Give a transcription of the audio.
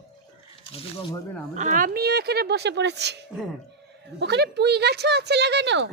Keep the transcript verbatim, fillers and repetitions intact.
অত কম হবে না, বুঝছো? আমিও এখানে বসে পড়েছি। ওখানে পুঁই গাছও আছে লাগানো।